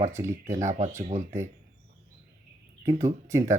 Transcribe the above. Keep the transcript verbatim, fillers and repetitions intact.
পারছে লিখতে, না পারছে বলতে, কিন্তু চিন্তার।